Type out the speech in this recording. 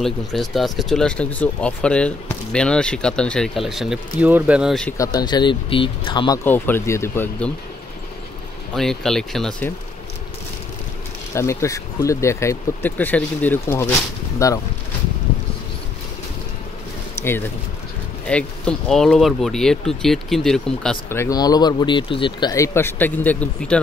আলাইকুম ফ্রেন্ডস, তো আজকে চলে আসলাম কিছু অফারের বেনারসি কাতান শাড়ি কালেকশন। পিওর বেনারসি কাতান শাড়ি বিগ ধামাকা অফারে দিয়ে দেবো একদম। অনেক কালেকশন আছে, আমি একটা খুলে দেখাই। প্রত্যেকটা শাড়ি কিন্তু এরকম হবে। দাঁড়াও, এই দেখুন, একদম all over body A to Z কিন্তু এরকম কাজ করে, একদম all over body A to Z। এই পাশটা কিন্তু একদম পিটানো।